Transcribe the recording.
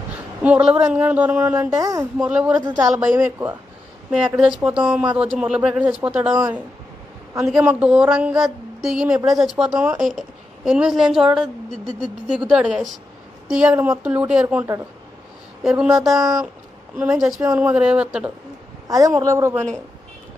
మురళీపురం ఎందుకంటే దూరంగా ఉండాలంటే మురళీపురం అసలు చాలా భయం ఎక్కువ. మేము ఎక్కడ చచ్చిపోతాం, మాతో వచ్చి మురళీపురం ఎక్కడ చచ్చిపోతాడో అని. అందుకే మాకు దూరంగా దిగి మేము ఎప్పుడైతే చచ్చిపోతామో ఎనిమిస్ లేని చోట దిగుతాడు గైస్. దిగి అక్కడ మొత్తం లూట్ ఏరుకుంటాడు. ఏరుకున్న తర్వాత మేము చచ్చిపోయామనుకో మాకు రేవెత్తాడు. అదే మురళీపురం పని.